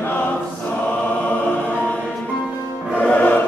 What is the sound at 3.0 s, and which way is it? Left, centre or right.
Music, left.